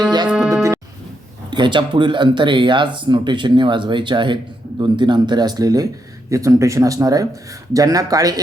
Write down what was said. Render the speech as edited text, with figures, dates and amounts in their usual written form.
याच पद्धतीने याच्या पुढील अंतरे याच नोटेशनने वाजवायचे आहेत. दोन तीन अंतरे असलेले हेच नोटेशन असणार आहे. ज्यांना काळे.